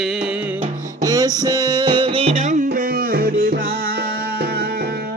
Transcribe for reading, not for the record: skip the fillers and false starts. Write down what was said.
இயேசுவிடம் ஓடி வா.